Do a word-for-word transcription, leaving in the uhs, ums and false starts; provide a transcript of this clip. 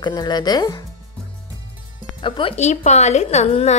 കൊടുക്കുന്നുള്ളത്. അപ്പോൾ ഈ പാല് നന്നായി.